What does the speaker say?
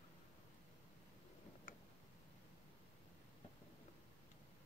(no speech)